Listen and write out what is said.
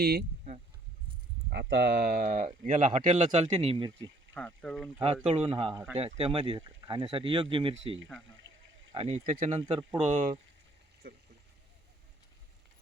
आता याला हॉटेलला चालते ना ही मिरची. हा, तळून. हा, तळून, हा, त्यामध्ये खाण्यासाठी योग्य मिरची आहे. हा हा आणि त्याच्यानंतर पुढं. चला पुढे.